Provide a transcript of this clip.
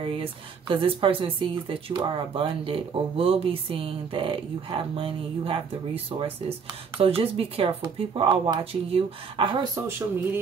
Because this person sees that you are abundant or will be seeing that you have money, you have the resources. So just be careful. People are watching you. I heard social media.